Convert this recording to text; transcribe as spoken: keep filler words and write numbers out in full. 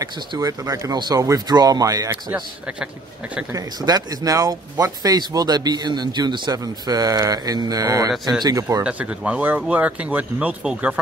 Access to it, and I can also withdraw my access. Yes, exactly, exactly. Okay, so that is now, what phase will that be in on June the seventh uh, in, uh, in Oh, that's a, Singapore? That's a good one. We're working with multiple governments.